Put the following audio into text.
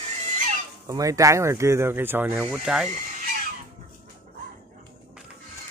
Có mấy trái ngoài kia thôi, cây xoài này không có trái.